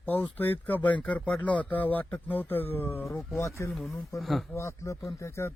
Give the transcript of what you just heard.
पाऊस तर इतका भयंकर पडला होता, वाटत नव्हतं रोप वाचेल म्हणून, पण रोप वाचलं. पण त्याच्यात.